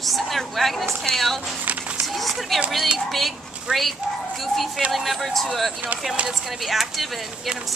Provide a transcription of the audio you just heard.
Sitting there wagging his tail. So he's just going to be a really big, great, goofy family member to a family that's going to be active and get him.